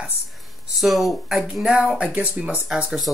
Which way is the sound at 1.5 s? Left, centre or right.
Centre.